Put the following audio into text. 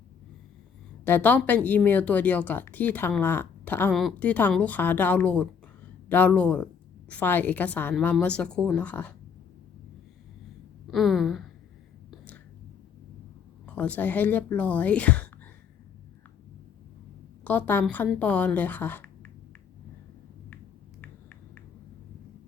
แต่ต้องเป็นอีเมลตัวเดียวกับที่ทางลูกค้าดาวน์โหลดไฟล์เอกสารมาเมื่อสักครู่นะคะ ขอใส่ให้เรียบร้อย ก็ตามขั้นตอนเลยค่ะ